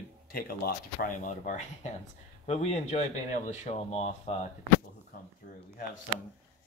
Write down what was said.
Take a lot to pry them out of our hands, but we enjoy being able to show them off to people who come through. We have some